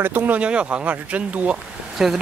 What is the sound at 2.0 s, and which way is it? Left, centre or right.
Speech, centre.